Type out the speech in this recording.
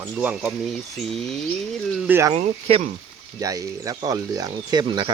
อนด้วงก็มีสี เหลืองเข้มใหญ่แล้วก็เหลืองเข้มนะครั